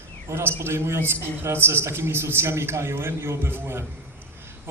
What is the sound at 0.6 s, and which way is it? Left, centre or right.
A man's voice, right.